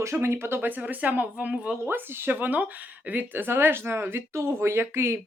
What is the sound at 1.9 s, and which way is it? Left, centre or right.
Speech, right.